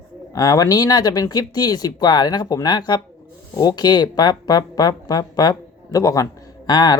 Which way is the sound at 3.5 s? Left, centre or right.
Left.